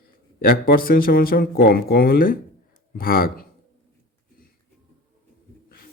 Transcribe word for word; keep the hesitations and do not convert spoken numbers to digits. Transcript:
এক পার্সেন্ট সমান সমান কম, কম হলে ভাগ।